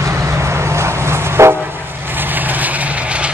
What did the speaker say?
(no speech)